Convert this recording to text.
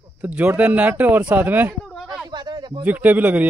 तो जोड़ते हैं नेट और साथ में विकेटें भी लग रही है।